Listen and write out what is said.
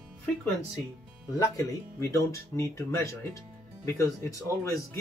Frequency, luckily, we don't need to measure it because it's always